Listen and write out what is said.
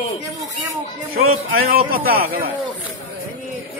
K němu, k němu, k němu. Šup a je na lopatách, hele. Není, k